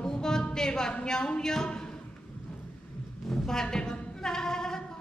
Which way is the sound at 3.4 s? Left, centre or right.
Centre.